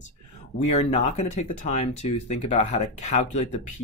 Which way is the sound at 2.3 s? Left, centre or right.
Left.